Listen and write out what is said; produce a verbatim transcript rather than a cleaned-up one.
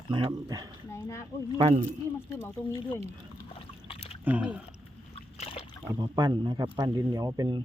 นะครับ ไหนนะอุ้ยนี่ ปั้น นี่มันซึมออกตรงนี้ด้วยนี่ อ่า เอามาปั้นนะครับ ปั้นดินเหนียวเป็น